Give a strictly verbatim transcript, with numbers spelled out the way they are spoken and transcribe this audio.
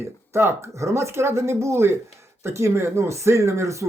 Так, громадські ради не були такими, ну, сильними ресурсами.